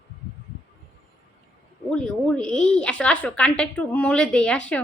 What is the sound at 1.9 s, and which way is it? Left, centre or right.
A woman's voice, centre.